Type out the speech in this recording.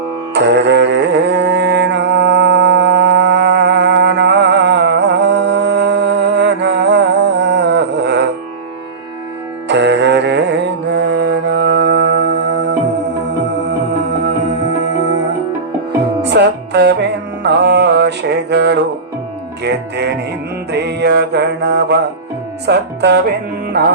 ಸತ್ತವೆನ್ನಾಶೆಗಳು ಗೆದ್ದೆನಿಂದ್ರಿಯ ಗಣವ ಸತ್ತವೆನ್ನ.